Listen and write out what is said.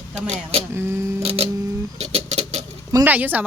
กับแม่มันน่ะ มึงได้อยู่ส